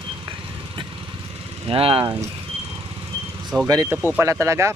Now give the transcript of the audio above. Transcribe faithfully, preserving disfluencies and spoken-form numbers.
Yan. So ganito po pala talaga.